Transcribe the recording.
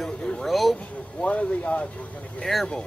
The Robe What are the odds we're going to get? Airbolt.